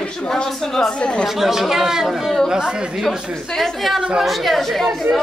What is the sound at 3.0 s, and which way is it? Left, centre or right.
A woman's voice, centre.